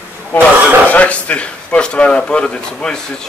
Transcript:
Uvaženi šahisti, poštovana porodica Bujisić.